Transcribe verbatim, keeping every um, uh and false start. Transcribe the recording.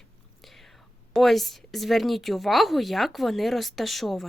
Ось зверніть увагу, як вони розташовані.